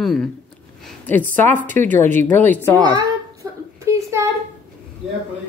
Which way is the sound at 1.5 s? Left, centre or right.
Right.